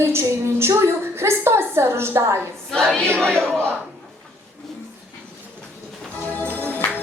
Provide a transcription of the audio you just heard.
Кличу і вінчую, Христос ся рождає. Славімо Його!